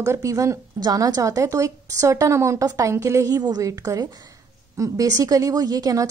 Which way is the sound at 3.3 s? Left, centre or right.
Right.